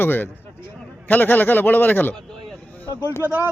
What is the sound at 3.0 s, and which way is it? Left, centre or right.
Speech, left.